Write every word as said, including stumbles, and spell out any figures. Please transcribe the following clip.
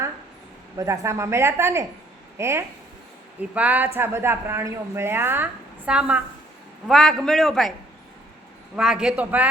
બધા સામા મળ્યા હતા ને, હે? એ પાછા બધા પ્રાણીઓ મળ્યા સામા. વાઘ મળ્યો ભાઈ. વાઘે તો ભાઈ.